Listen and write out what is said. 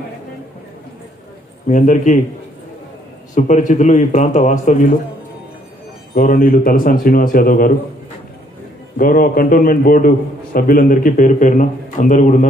మీ అందరికీ సుపరిచితులు, ఈ ప్రాంత వాస్తవ్యులు గౌరవనీయులు తలసాని శ్రీనివాస్ యాదవ్ గారు, గౌరవ కంటోన్మెంట్ బోర్డు సభ్యులందరికీ పేరు పేరున అందరూ కూడా ఉన్నారు.